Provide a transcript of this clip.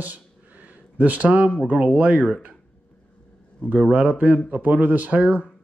This time we're going to layer it. We'll go right up under this hair.